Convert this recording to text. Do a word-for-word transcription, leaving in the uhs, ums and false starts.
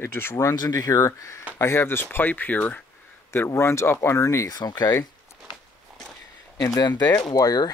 It just runs into here. I have this pipe here that runs up underneath, okay? And then that wire